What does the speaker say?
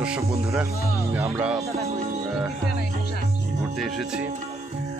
দর্শক বন্ধুরা, আমরা ঘুরতে এসেছি।